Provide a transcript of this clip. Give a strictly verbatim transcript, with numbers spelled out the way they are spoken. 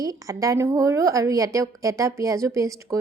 আদা, নহৰু আৰু ইয়াতে এটা পিঁয়াজো পেষ্ট কৰি।